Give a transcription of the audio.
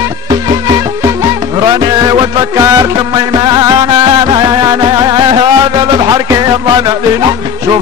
راني وتفكرت لمي ما أنا هذا البحر كيف ظن علينا. شوف.